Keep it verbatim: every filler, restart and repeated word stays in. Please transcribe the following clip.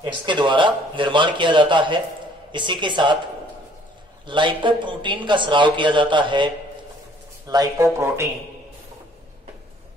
इसके द्वारा निर्माण किया जाता है। इसी के साथ लाइपोप्रोटीन का स्राव किया जाता है, लाइपोप्रोटीन।